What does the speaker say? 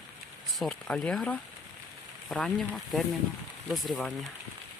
Сорт Алегро раннього терміну дозрівання.